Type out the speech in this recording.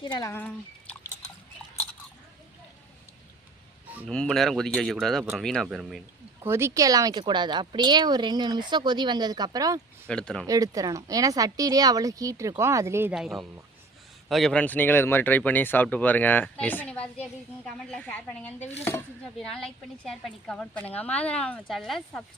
இறக்கிடலாம். ரொம்ப நேரம் கொதிக்க வைக்கக்கூடாது, அப்புறம் வீணாக போயிடும் மீன். கொதிக்க எல்லாம் வைக்கக்கூடாது. அப்படியே ஒரு 2 நிமிஷம் கொதி வந்ததுக்கப்புறம் எடுத்துடணும். எடுத்துடணும். ஏன்னா சட்டிலேயே அவ்வளோ ஹீட் இருக்கும், அதுலேயே இதாயிடும். ஆமாம். ஓகே ஃப்ரெண்ட்ஸ், நீங்களும் இது மாதிரி ட்ரை பண்ணி சாப்பிட்டு பாருங்கள். ட்ரை பண்ணி பார்த்துட்டு எப்படி இருக்குன்னு கமெண்ட்ல ஷேர் பண்ணுங்க. இந்த வீடியோ பிடிச்சிருந்துச்சு அப்படின்னா லைக் பண்ணி, ஷேர் பண்ணி, கமெண்ட் பண்ணுங்க. மாதிரி நம்ம சேனலை.